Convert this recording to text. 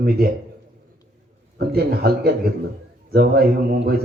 तुम्ही द्या. पण त्यांनी हलक्यात घेतलं. जेव्हा हे मुंबईचं.